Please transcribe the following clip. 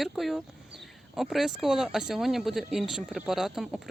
Оприскувала, а сьогодні буде іншим препаратом оприскувати.